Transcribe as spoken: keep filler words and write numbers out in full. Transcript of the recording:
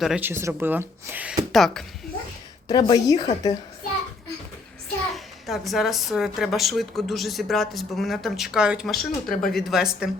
До речі, зробила. Так, треба їхати. Так, зараз е, треба швидко дуже зібратись, бо мене там чекають, машину треба відвезти.